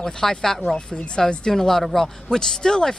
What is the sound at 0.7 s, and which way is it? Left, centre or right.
Speech, left.